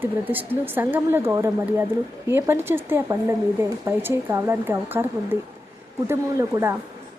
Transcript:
ప్రతిష్టలు, సంఘంలో గౌరవ మర్యాదలు, ఏ పని చేస్తే ఆ పనుల మీదే పైచేయి కావడానికి అవకాశం ఉంది. కుటుంబంలో కూడా.